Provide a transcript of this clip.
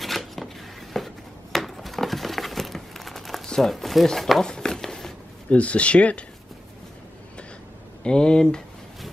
So first off is the shirt, and